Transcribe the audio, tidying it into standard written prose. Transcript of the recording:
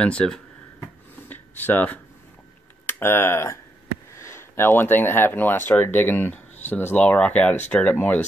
Expensive stuff. Now one thing that happened when I started digging some of this lava rock out, it stirred up more of the